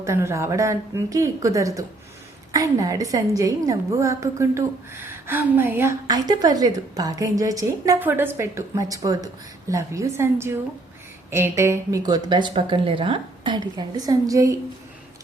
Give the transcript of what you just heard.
తను రావడానికి కుదరదు అన్నాడు సంజయ్ నవ్వు ఆపుకుంటూ. అమ్మయ్యా, అయితే పర్లేదు, బాగా ఎంజాయ్ చేయి, నాకు ఫొటోస్ పెట్టు, మర్చిపోవద్దు. Love you Sanju. ఏంటే మీ కోతి బ్యాచ్ పక్కన లేరా అడిగాడు సంజయ్.